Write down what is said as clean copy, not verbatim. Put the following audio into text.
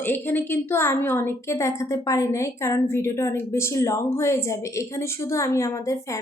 এখানে কিন্তু আমি অনেককে দেখাতে পারি নাই, কারণ ভিডিওটা অনেক বেশি লং হয়ে যাবে। এখানে শুধু আমি আমাদের।